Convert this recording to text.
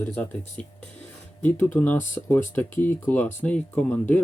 Зрізати всі. І тут у нас ось такий класний командир.